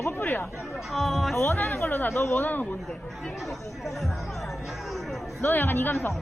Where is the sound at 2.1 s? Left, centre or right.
Left.